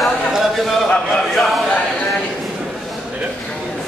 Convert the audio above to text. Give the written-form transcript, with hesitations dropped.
Vamos, vamos, vamos.